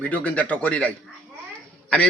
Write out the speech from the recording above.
Video কিন্তু একটা করি নাই। আমি।